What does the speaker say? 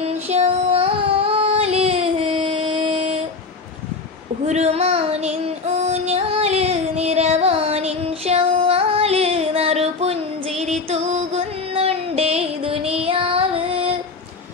ശവ്വാല്. ഉരുമാനിൻ ഊഞ്ഞാല് നിറവാനിൻ ശവ്വാല് നറുപുഞ്ചിരി തൂകുന്നുണ്ടേ ദുനിയാവ്.